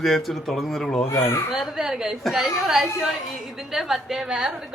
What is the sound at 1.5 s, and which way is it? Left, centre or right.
A woman's voice, centre.